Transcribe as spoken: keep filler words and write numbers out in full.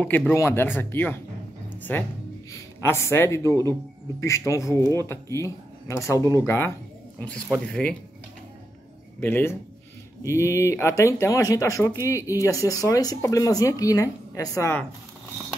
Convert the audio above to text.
Quebrou uma delas aqui, ó, certo? A sede do, do, do pistão voou, tá aqui. Ela saiu do lugar, como vocês podem ver. Beleza? E até então a gente achou que ia ser só esse problemazinho aqui, né? Essa...